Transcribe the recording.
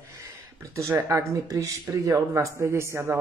Pretože ak mi príde od vás 50.